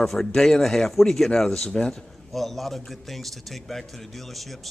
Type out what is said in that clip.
For a day and a half. What are you getting out of this event? Well, a lot of good things to take back to the dealerships.